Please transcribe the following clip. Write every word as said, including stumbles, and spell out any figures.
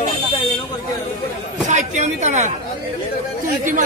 ষাট টাকা নিতা না। তুমি কি?